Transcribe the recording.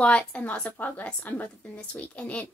Lots and lots of progress on both of them this week, and it